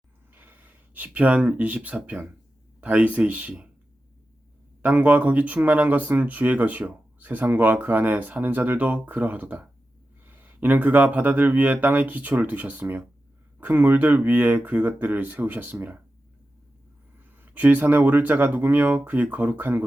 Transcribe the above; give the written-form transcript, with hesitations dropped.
시편 24편 다윗의 시. 땅과 거기 충만한 것은 주의 것이요 세상과 그 안에 사는 자들도 그러하도다. 이는 그가 바다들 위에 땅의 기초를 두셨으며 큰 물들 위에 그것들을 세우셨음이라. 주의 산에 오를 자가 누구며 그의 거룩한